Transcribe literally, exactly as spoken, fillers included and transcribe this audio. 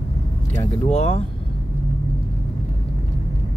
Yang kedua.